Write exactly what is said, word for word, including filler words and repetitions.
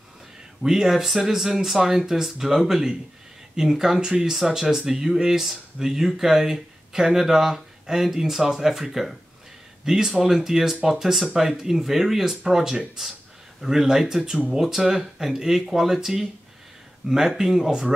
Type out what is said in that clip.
We have citizen scientists globally in countries such as the U S, the U K, Canada, and in South Africa. These volunteers participate in various projects related to water and air quality, mapping of